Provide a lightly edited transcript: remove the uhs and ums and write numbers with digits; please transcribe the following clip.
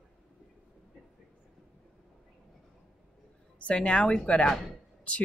So now we've got our